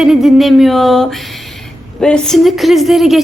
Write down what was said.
Seni dinlemiyor. Böyle sinir krizleri.